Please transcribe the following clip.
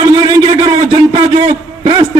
लड़ेंगे अगर वो जनता जो त्रस्त।